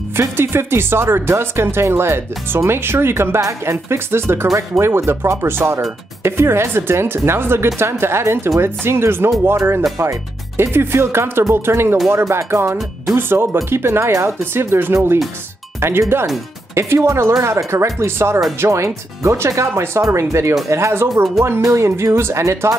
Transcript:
50-50 solder does contain lead, so make sure you come back and fix this the correct way with the proper solder. If you're hesitant, now's the good time to add into it, seeing there's no water in the pipe. If you feel comfortable turning the water back on, do so, but keep an eye out to see if there's no leaks. And you're done. If you want to learn how to correctly solder a joint, go check out my soldering video. It has over 1 million views and it taught